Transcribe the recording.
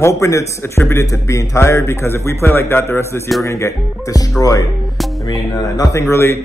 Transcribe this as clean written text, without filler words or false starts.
Hoping it's attributed to being tired, because if we play like that the rest of this year, we're gonna get destroyed. I mean, nothing really.